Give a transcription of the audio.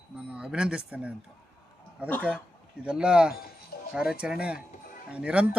ನಾನು ಅಭಿನಂದಿಸ್ತೇನೆ ಅಂತ. ಅದಕ್ಕೆ ಇದೆಲ್ಲ ಕಾರ್ಯಾಚರಣೆ ನಿರಂತರ.